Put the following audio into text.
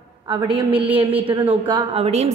അവിടെയും മില്ലി എമ്മീറ്റർ നോക്കുക, അവിടെയും.